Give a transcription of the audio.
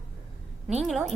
நீங்களும்.